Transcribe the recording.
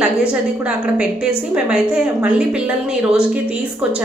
Luggage అది కూడా అక్కడ పెట్టేసి మేమైతే మళ్ళీ పిల్లల్ని ఈ రోజుకి తీసుకొచ్చాము.